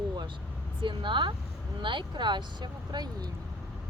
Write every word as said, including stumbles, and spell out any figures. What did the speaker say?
Ціна найкраща в Україні.